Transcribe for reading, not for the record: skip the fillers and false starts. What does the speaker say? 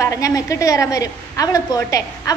പറഞ്ഞാൽ മെക്കിട്ട് കയറാൻ വരും. അവൾ പോട്ടെ.